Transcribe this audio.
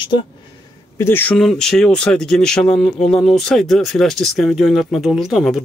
Bir de şunun şeyi olsaydı, geniş alan olan olsaydı flash diskten video oynatmada olurdu ama bu